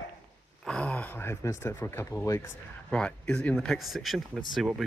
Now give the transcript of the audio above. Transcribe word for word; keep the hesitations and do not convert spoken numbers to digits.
Oh, I have missed that for a couple of weeks. Right, is it in the PEX section? Let's see what we